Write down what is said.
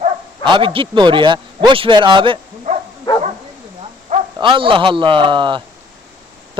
Abi gitme oraya. Boş ver abi. Allah Allah.